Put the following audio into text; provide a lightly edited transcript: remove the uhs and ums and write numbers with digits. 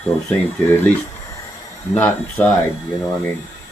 Don't seem to, at least not inside, you know, I mean.